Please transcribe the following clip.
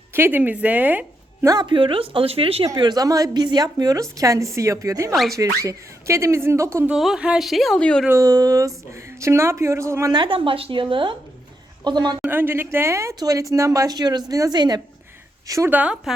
Kedimize ne yapıyoruz? Alışveriş yapıyoruz ama biz yapmıyoruz. Kendisi yapıyor değil mi alışverişi? Kedimizin dokunduğu her şeyi alıyoruz. Şimdi ne yapıyoruz? O zaman nereden başlayalım? O zaman öncelikle tuvaletinden başlıyoruz. Lina Zeynep. Şurada.